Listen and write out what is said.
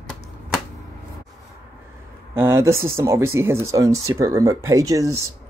This system obviously has its own separate remote pages.